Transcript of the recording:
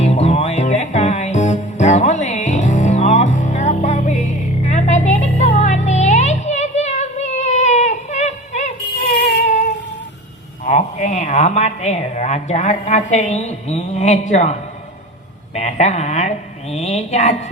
ভয় দেখাই তাহলে অস্কা পাবে। আমাদের দলে এসে যাবে। ওকে আমাদের রাজার কাছেই নিয়ে চল, বেটার তেজ আছে।